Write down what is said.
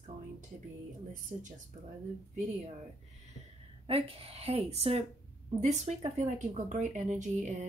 Going to be listed just below the video. Okay, so this week I feel like you've got great energy.